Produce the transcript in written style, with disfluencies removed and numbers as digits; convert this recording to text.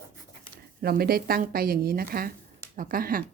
เราไม่ได้ตั้งไปอย่างนี้นะคะ เราก็หัก